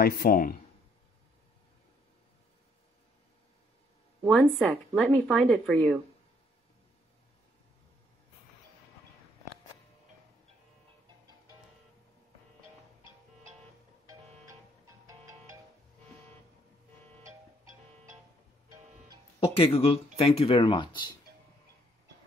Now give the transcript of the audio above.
My phone. One sec, let me find it for you. Okay, Google, thank you very much.